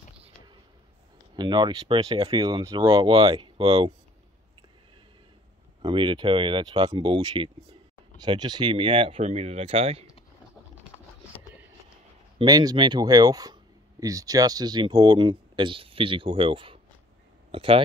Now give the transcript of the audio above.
And not express our feelings the right way. Well, I'm here to tell you that's fucking bullshit. So just hear me out for a minute, okay? Men's mental health is just as important as physical health, okay?